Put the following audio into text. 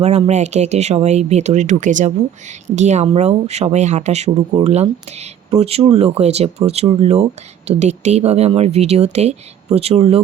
এবার আমরা একে একে সবাই ভেতরে ঢুকে যাব। গিয়ে আমরাও সবাই হাঁটা শুরু করলাম। প্রচুর লোক হয়েছে, প্রচুর লোক। তো দেখতেই পাবে আমার ভিডিওতে প্রচুর লোক।